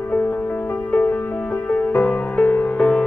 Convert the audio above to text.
(no speech)